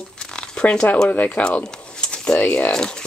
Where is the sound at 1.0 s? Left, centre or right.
Left.